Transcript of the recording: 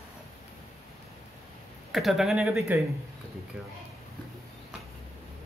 Kedatangan yang ketiga ini. Ketiga.